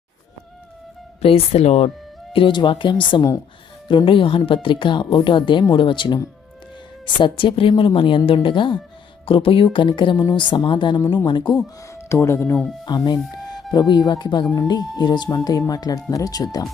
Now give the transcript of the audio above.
Praise the Lord. ఈరోజు వాక్యాంశము 2 యోహాను పత్రిక 1వ అధ్యాయం 3వ వచనం. సత్యప్రేమలు మన యందుండగా కృపయు కనికరమును సమాధానమును మనకు తోడగును. ఆమెన్. ప్రభు ఈ వాక్య భాగం నుండి ఈరోజు మనతో ఏం మాట్లాడుతున్నారో చూద్దాం.